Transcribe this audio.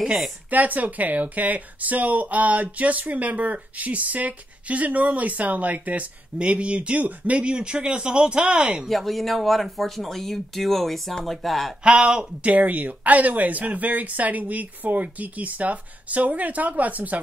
Okay, that's okay, okay? So, just remember, she's sick. She doesn't normally sound like this. Maybe you do. Maybe you've been tricking us the whole time. Yeah, well, you know what? Unfortunately, you do always sound like that. How dare you? Either way, it's been a very exciting week for geeky stuff. So we're going to talk about some stuff.